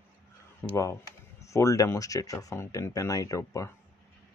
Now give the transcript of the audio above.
Wow, full demonstrator fountain pen eyedropper.